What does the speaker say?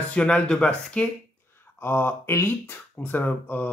National de Basket, Elite, cum se